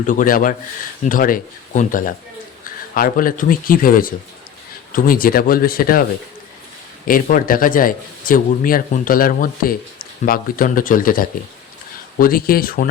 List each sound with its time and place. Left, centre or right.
0.0 s a man's voice: left
7.1 s a man's voice: left